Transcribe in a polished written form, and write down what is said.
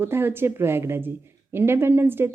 কোথায় হচ্ছে? প্রয়াগরাজে। Independence day.